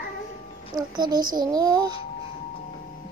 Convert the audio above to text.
Oke, di sini.